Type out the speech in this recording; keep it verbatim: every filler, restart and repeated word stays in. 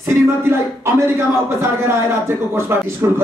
श्रीमतीलाई अमेरिकामा उपचार गराए राज्यको कोषबाट स्कुल।